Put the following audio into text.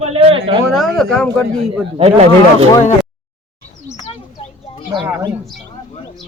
Phone આવે ને કામ કરજે ઈ બધું. એટલા ભેગા.